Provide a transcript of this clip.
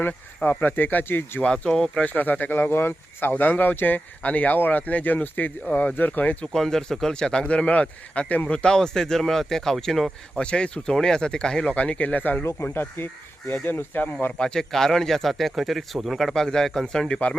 प्रत्येकाची जिवाचो प्रश्न आसा, ताका लागून सावधान रावचें. आनी ह्या व्हळांतलें जें नुस्तें जर खंय चुकोन जर सकयल शेतांक जर मेळत आनी तें मृतावस्थेत जर मेळत तें खावचें न्हू, अशेंय सुचोवणी आसा ती काही लोकांनी केल्ली आसा. आनी लोक म्हणटात की हें जें नुस्त्या मरपाचें कारण जें आसा तें खंय तरी सोदून काडपाक जाय कन्सर्न डिपार्टमेंट.